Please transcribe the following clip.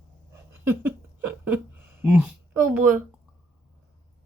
어, 뭐야?